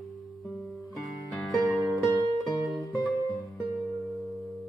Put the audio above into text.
(no speech)